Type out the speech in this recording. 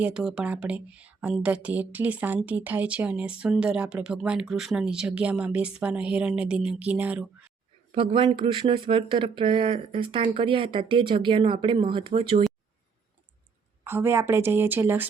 તો પણ આપણે અંદરથી એટલી શાંતિ થાય છે અને સુંદર આપણે ભગવાન કૃષ્ણની જગ્યામાં બેસવાનો, હેરણ નદીનો કિનારો, ભગવાન કૃષ્ણ સ્વર્ગ તરફ પ્રસ્થાન કર્યા હતા તે જગ્યાનું આપણે મહત્ત્વ જોઈએ. હવે આપણે જઈએ છીએ.